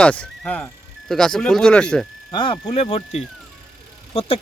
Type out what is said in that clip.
গাছ। হ্যাঁ। তো গাছে ফুল চলে আসছে। হ্যাঁ, ফুলে ভর্তি প্রত্যেক।